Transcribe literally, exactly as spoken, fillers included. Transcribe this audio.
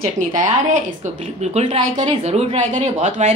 चटनी तैयार है। इसको बिल्कुल ट्राई करें, ज़रूर ट्राई करें, बहुत वायरल।